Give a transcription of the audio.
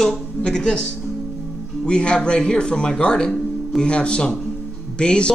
Look at this. We have right here from my garden, we have some basil.